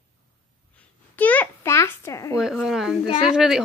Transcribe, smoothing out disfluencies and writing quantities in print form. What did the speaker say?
Do it faster. Wait, hold on. This is really.